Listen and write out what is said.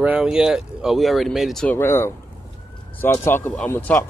Round yet? Oh, we already made it to a round. So I'm gonna talk.